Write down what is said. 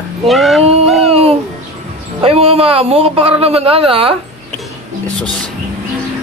Oh. Ay, mga mamo, kapakara naman, ana. Jesus.